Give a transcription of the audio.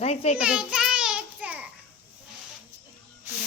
राहायचंय का?